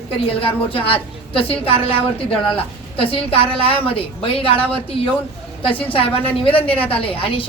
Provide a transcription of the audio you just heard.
शेतकरी एल्गार मोर्चा आज तहसील कार्यालयावरती धडकला. तहसील कार्यालयामध्ये बैलगाडावरती येऊन तहसील साहेबांना निवेदन देण्यात आले आणि.